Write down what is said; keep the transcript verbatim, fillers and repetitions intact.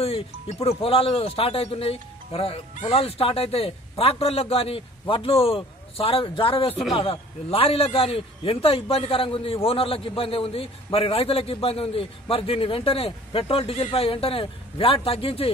ఇప్పుడు పొలాలు స్టార్ట్ అవుతున్నాయి. పొలాలు స్టార్ట్ అయితే ట్రాక్టర్లకు కానీ వడ్లు సార జారవేస్తున్న లారీలకు కానీ ఎంత ఇబ్బందికరంగా ఉంది. ఓనర్లకు ఇబ్బంది ఉంది, మరి రైతులకు ఇబ్బంది ఉంది. మరి దీన్ని వెంటనే పెట్రోల్ డీజిల్ పై వెంటనే వ్యాట్ తగ్గించి.